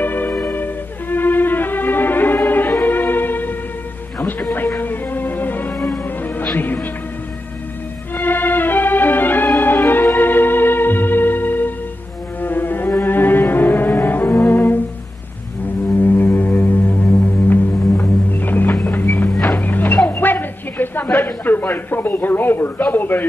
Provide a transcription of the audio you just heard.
Now, Mr. Blake. Now, see here, Mr. Oh, wait a minute, Chief. There's somebody. Dexter, my troubles are over. Doubleday.